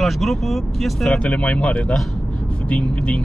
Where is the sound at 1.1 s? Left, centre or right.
Centre.